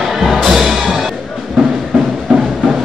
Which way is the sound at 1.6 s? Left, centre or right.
Right.